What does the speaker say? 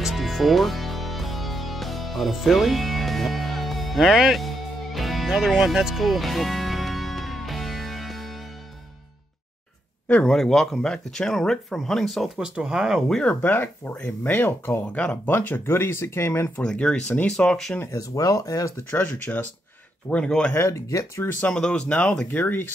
64 out of Philly. All right, another one. That's cool. Hey everybody, welcome back to the channel. Rick from Hunting Southwest Ohio. We are back for a mail call. Got a bunch of goodies that came in for the Gary Sinise auction as well as the treasure chest. So we're going to go ahead and get through some of those now. The Gary